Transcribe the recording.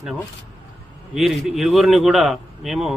వీరి ఇరువురిని కూడా మేము.